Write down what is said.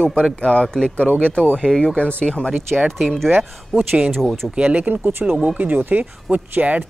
ऊपर क्लिक करोगे तो here you can see हमारी चैट थीम जो है वो चेंज हो चुकी है। लेकिन कुछ लोगों की जो थी वो चैट